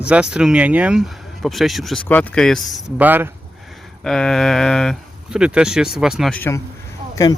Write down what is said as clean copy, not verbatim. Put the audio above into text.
Za strumieniem, po przejściu przez kładkę jest bar, który też jest własnością.